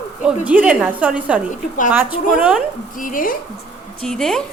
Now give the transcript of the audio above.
ও জিরে না, sorry sorry, একটু পাঁচফোড়ন, জিরে, জিরে।